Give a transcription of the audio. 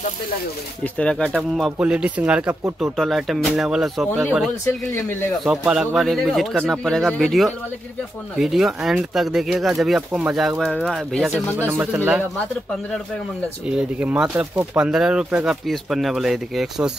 डब्बे लगे हुए। इस तरह का आइटम आपको लेडीज सिंगार का आपको टोटल आइटम मिलने वाला। शॉप पर एक बार होलसेल के लिए मिलेगा, शॉप पर एक बार एक विजिट करना पड़ेगा। वीडियो एंड तक देखिएगा, जब भी आपको मजा आएगा। भैया के नंबर चल रहा है मात्र 15 रुपए का मंगलसूत्र। ये देखिए मात्र आपको 15 रुपए का पीस पड़ने वाला है। ये देखिए 180।